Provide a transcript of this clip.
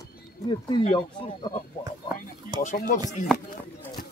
অসম্ভব স্কিল।